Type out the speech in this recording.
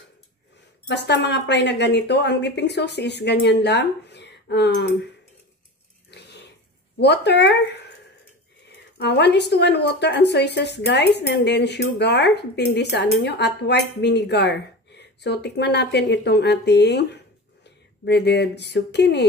Basta mga fry na ganito, ang dipping sauce is ganyan lang. Water, 1:1 water and soy sauce, guys, and then sugar, depende sa ano nyo, at white vinegar. So, tikman natin itong ating breaded zucchini.